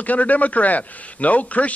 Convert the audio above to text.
Or Democrat. No Christian.